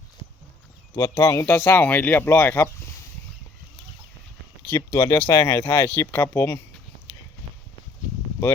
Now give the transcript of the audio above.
ตรวจท้องอุลตราซาวด์ให้เรียบร้อยครับ คลิปตรวจเดี๋ยวใส่ให้ท้ายคลิปครับผม